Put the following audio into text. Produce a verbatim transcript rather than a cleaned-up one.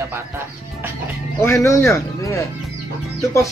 Patah. Oh, handle-nya? Iya. Itu pas.